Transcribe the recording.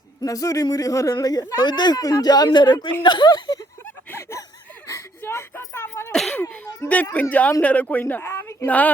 না চুরি মুড়ি হরণ লাগে। ওই দেখুন যে আপনারা কই না, দেখুন যে আপনারা কই না। না।